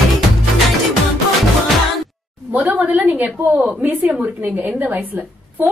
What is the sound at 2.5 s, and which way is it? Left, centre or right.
Speech, right.